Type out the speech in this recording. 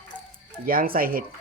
ย่างใส่เห็ด